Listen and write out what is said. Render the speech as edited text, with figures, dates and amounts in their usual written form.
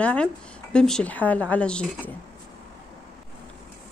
ناعم، بمشي الحال على الجهتين.